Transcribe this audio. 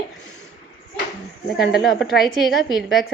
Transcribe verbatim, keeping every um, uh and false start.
ഇത് കണ്ടല്ലോ. അപ്പോൾ ട്രൈ ചെയ്യുക, ഫീഡ്ബാക്ക്സ്.